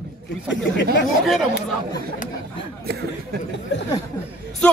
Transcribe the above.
Uongee na mwenzako. So.